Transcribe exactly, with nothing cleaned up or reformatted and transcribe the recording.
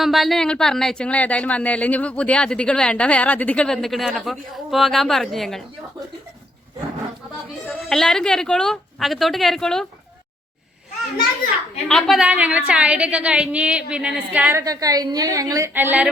അമ്പാലിനെ ഞങ്ങൾ പറഞ്ഞയച്ചു, നിങ്ങൾ ഏതായാലും വന്നേല്ലേ, ഇനി പുതിയ അതിഥികൾ വേണ്ട, വേറെ അതിഥികൾ വന്നിക്കണ് പറഞ്ഞപ്പോ പോകാൻ പറഞ്ഞു ഞങ്ങൾ. എല്ലാരും കേറിക്കോളൂ, അകത്തോട്ട് കേറിക്കോളൂ. അപ്പൊ അതാ ഞങ്ങള് ചായയുടെ ഒക്കെ കഴിഞ്ഞ് പിന്നെ നിസ്കാരമൊക്കെ കഴിഞ്ഞ് ഞങ്ങള് എല്ലാരും.